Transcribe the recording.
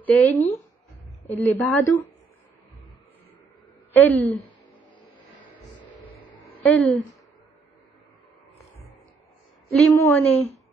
تاني اللي بعده L L limone.